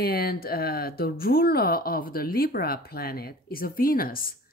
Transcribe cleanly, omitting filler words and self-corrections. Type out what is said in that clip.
And the ruler of the Libra planet is a Venus.